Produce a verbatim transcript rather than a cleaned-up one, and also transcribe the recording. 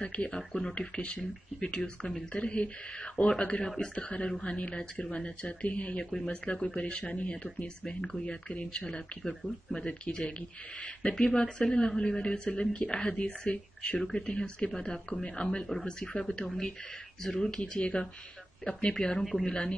ताकि आपको notification videos का मिलता रहे। और अगर आप इस्तिखारा रूहानी इलाज करवाना चाहते हैं या कोई मसला, कोई परेशानी है तो अपनी इस बहन को याद करें, इंशाअल्लाह आपकी भरपूर मदद की जाएगी। नबी पाक सल्लल्लाहु अलैहि वसल्लम की अहादीस से शुरू करते हैं, उसके बाद आपको मैं अमल और वजीफ़ा बताऊंगी, ज़रूर कीजिएगा अपने प्यारों को मिलाने।